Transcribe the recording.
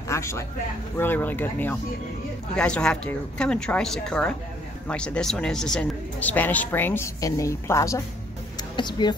Actually, really, really good meal. You guys will have to come and try Sakura. Like I said, this one is in Spanish Springs in the plaza. It's a beautiful.